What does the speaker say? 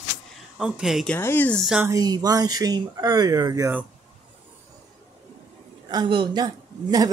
Okay guys, I live streamed earlier ago. I will not never.